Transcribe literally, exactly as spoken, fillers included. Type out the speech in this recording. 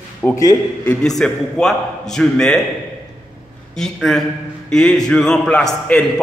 Ok? Eh bien, c'est pourquoi je mets I un et je remplace N.